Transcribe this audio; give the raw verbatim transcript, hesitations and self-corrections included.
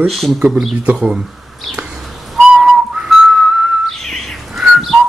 הוא מקבל ביטחון.